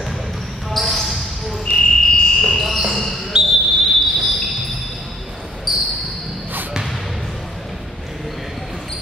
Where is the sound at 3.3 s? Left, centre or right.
Right.